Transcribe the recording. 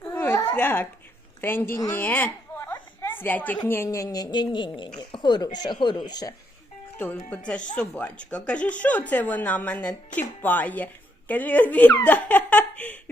Отак. Фенді, ні. Святик, ні, ні, ні, ні, ні, ні, ні. Хороша, хороша. Хто, бо це ж собачка. Каже, що це вона мене чіпає? Каже, віддай.